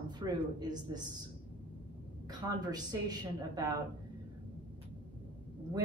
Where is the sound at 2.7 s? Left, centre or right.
Centre.